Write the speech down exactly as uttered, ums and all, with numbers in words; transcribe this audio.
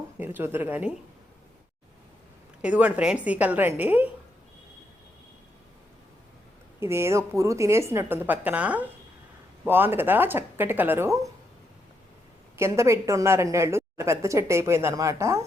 మీరు చూద్దరు కానీ. ఇదిగోండి ఫ్రెండ్స్, ఈ కలర్ అండి. ఇది ఏదో పురుగు తినేసినట్టుంది పక్కన. బాగుంది కదా, చక్కటి కలరు. కింద పెట్టి ఉన్నారండి వాళ్ళు. పెద్ద చెట్టు అయిపోయింది అనమాట.